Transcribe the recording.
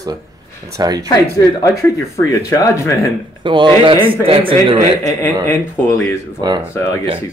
So that's how he treats me. Hey, dude, I treat you free of charge, man. Well, that's indirect. And poorly as well. Right, so I guess he's.